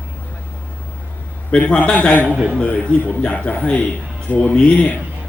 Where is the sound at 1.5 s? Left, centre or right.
Left.